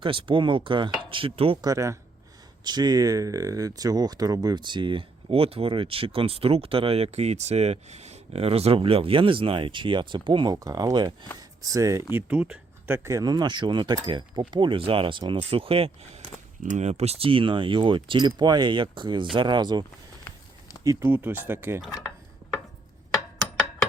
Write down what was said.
Якась помилка чи токаря, чи цього, хто робив ці отвори, чи конструктора, який це розробляв. Я не знаю, чия це помилка, але це і тут таке. Ну, нащо воно таке? По полю зараз воно сухе, постійно його тіліпає, як заразу. І тут ось таке.